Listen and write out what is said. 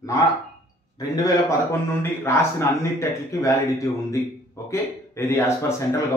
నా 2011 నుండి రాసిన అన్ని టెట్లకి వ్యాలిడిటీ ఉంది. ఓకే, ఇది as per central.